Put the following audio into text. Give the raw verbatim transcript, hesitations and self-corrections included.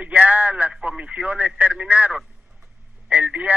Ya las comisiones terminaron. El día